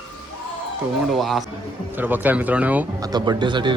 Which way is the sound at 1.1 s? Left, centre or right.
Centre.